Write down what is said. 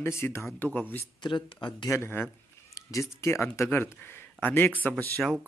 सिद्धांतों का विस्तृत अध्ययन है, जिसके अंतर्गत अनेक समस्याओं।